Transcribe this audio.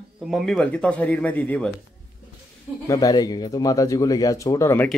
तो मम्मी बोल कि तो शरीर में दीदी बोल, मैं बाहर गया तो माता जी को ले गया चोट और हमारे।